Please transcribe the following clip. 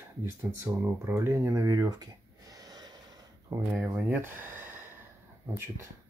Дистанционного управления на веревке. У меня его нет. Значит,